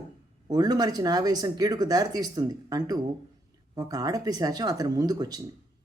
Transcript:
ఒళ్ళు మరిచిన ఆవేశం కీడుకు దారితీస్తుంది అంటూ ఒక ఆడపిశాచం అతని ముందుకొచ్చింది.